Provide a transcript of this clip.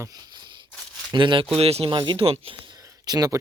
Не знаю, коли я знімав відео, чи на